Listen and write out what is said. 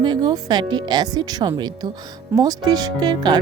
Omega fatty acid সমৃদ্ধ, মস্তিষ্কের।